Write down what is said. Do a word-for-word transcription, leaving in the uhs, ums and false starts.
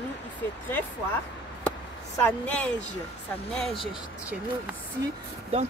Nous, il fait très froid. Ça neige, ça neige chez nous ici. Donc.